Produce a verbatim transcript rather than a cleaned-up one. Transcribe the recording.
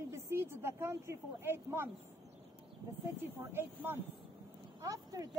Besieged the country for eight months, the city for eight months. After that.